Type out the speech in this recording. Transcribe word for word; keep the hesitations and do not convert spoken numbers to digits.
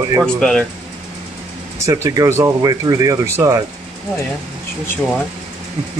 Works better. Except it goes all the way through the other side. Oh yeah, that's what you want.